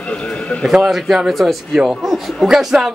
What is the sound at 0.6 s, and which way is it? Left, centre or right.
A man's voice, centre.